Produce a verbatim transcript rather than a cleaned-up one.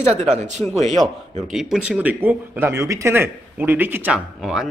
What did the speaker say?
자드라는 친구예요. 이렇게 이쁜 친구도 있고, 그 다음에 요 밑에는 우리 리키짱 어,